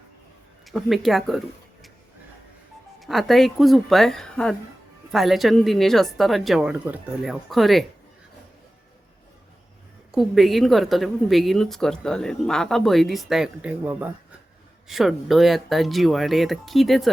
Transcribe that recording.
अब मैं क्या करूं? आतां एकूच उपाय, फाल्यांच्यान दिनेश आसतनाच जेवण करतलें हांव. खरें खूब बेगीन करतलें, पूण बेगीनूच करतलें. म्हाका भंय दिसता एकट्याक बाबा, शड्डो येता, जिवाणें येता, कितें.